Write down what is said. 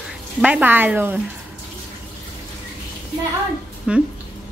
Bye bye luôn. Mẹ ơi. Hử?